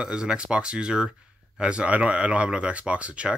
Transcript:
As an Xbox user, as I don't have another Xbox to check.